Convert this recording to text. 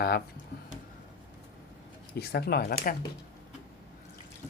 ครับ อีกสักหน่อยแล้วกัน